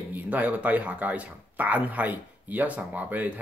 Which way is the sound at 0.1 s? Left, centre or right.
Right.